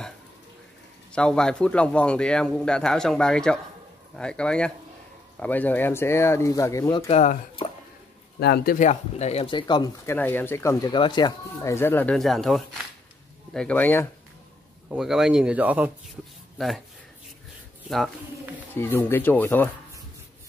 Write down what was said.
Sau vài phút lòng vòng thì em cũng đã tháo xong ba cái chậu. Đấy các bác nhé. Và bây giờ em sẽ đi vào cái bước làm tiếp theo. Đây em sẽ cầm cái này, em sẽ cầm cho các bác xem. Đây rất là đơn giản thôi. Đây các bác nhé. Không biết các bác nhìn được rõ không? Đây. Đó, chỉ dùng cái chổi thôi.